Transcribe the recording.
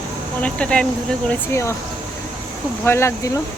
অনেকটা টাইম ধরে করেছি, খুব ভয় লাগছিল।